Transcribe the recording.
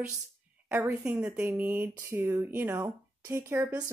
everything that they need to, you know, take care of business.